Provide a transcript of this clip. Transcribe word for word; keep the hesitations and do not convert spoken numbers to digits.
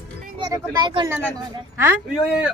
तेरे को बाय करना मन हो रहा है। हाँ? यो यो।